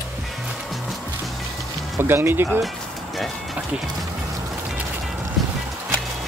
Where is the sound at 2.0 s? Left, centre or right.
Right.